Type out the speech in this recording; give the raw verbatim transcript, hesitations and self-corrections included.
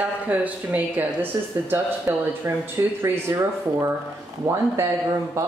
South Coast, Jamaica. This is the Dutch Village, room two three zero four, one bedroom.